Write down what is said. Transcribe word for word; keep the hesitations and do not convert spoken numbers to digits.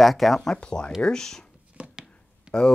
Back out my pliers.